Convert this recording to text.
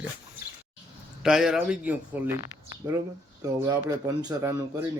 Tyre આવી ગયું ખોલી, બરોબર. તો હવે આપણે પંચર આનું કરીને.